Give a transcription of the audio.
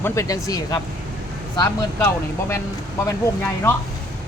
มันเป็นจังซี่ครับ39,000นี่บ่แม่นวงใหญ่เนาะ